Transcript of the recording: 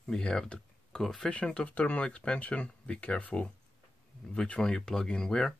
We have the coefficient of thermal expansion. Be careful which one you plug in where.